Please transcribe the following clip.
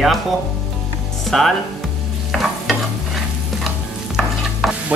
Ajo, sal.